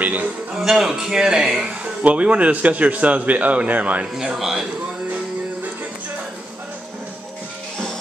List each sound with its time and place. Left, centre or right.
0.0 s a man's voice: right
0.6 s a man's voice: centre
2.0 s speech: right
4.0 s a man's voice: centre
4.4 s a man's voice: centre